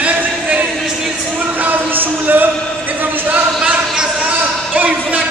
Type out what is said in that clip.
פערציג יעריגן געשפילט ספרים חס ושלום, און זאל נישט דארפן מאכן אזא אופן.